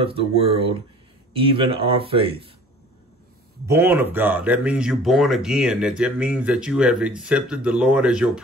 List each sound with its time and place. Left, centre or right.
0.0 s speech: centre
3.6 s speech: centre